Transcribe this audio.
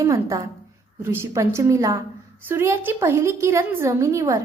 म्हणतात. ऋषी पंचमीला सूर्याची पहिली किरण जमिनीवर.